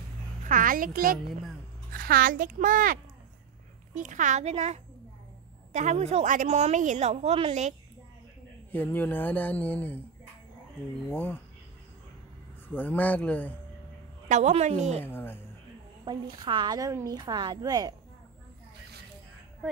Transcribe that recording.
ขาเล็ก ทางนี้บ้าง ๆ ขาเล็กมาก มีขาด้วยนะ แต่ท่านผู้ชมอาจจะมองไม่เห็นหรอกเพราะว่ามันเล็ก เห็นอยู่นะด้านนี้นี่โอ้โหสวยมากเลย แต่ว่ามันมี คือแมงอะไรอะ มันมีขาด้วย มันมีขาด้วย